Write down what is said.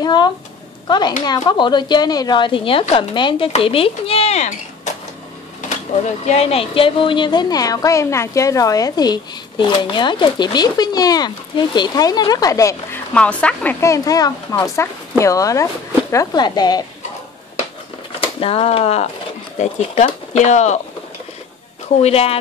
Không? Có bạn nào có bộ đồ chơi này rồi thì nhớ comment cho chị biết nha. Bộ đồ chơi này chơi vui như thế nào, có em nào chơi rồi thì nhớ cho chị biết với nha. Như chị thấy nó rất là đẹp, màu sắc này các em thấy không? Màu sắc nhựa đó rất là đẹp. Đó, để chị cất vô, khui ra.